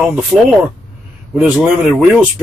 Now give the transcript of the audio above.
On the floor with his limited wheel speed.